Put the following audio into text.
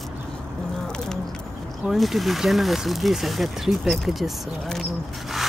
Now I'm going to be generous with this. I got 3 packages, so I will.